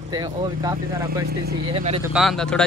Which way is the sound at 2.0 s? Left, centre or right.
Centre.